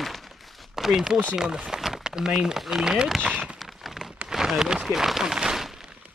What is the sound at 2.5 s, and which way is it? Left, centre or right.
Speech, centre.